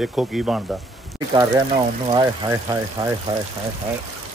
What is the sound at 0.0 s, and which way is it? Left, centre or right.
Speech, centre.